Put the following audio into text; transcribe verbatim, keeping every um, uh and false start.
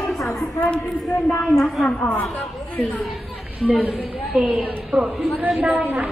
สารทุกท่านขึ้นเครื่องได้นะทางออก สี่ หนึ่ง เอ โปรดขึ้นเครื่องได้นะ。